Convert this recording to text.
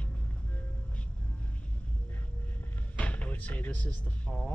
I would say this is the fall.